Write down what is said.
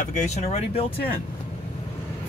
Navigation already built in.